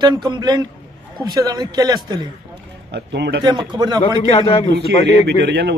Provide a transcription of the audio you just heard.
Return complaint खुबशे जाणांनी केले आसतली, ते म्हाका खबर ना कोणी केली. तुमची एरिया भितर जेन्ना.